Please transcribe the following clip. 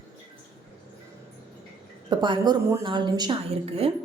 இப்போ பாருங்கள், ஒரு 3-4 நிமிஷம் ஆயிருக்கு.